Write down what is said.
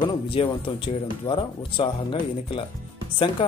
విజయవంతం చేయడం ద్వారా ఉత్సాహంగా ఎన్నికల శంఖ.